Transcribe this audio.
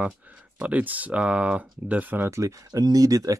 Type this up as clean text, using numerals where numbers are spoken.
But it's definitely a needed